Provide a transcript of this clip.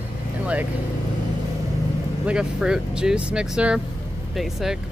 And like a fruit juice mixer, basic.